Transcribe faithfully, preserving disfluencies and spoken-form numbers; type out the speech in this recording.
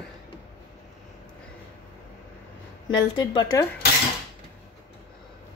Melted butter.